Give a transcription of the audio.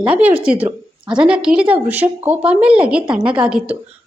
ವಿವರಿಸಿದ್ರು. ಅದನ್ನು ಕೇಳಿದ ವೃಷಭ್ ಕೋಪ ಮೆಲ್ಲಗೆ ತಣ್ಣಗಾಗಿತ್ತು.